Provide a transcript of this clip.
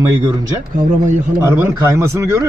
Görünce. Kavramayı yakalamadan. Arabanın kaymasını görüyor.